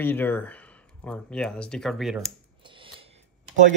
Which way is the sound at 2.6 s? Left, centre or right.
Centre.